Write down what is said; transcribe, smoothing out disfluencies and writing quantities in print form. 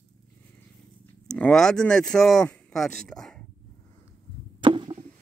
Ładne co? Patrz ta.